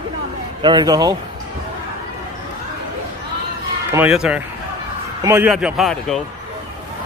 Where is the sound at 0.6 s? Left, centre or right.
Centre.